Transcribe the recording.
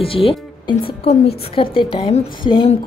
लीजिए। इन सबको मिक्स करते टाइम फ्लेम।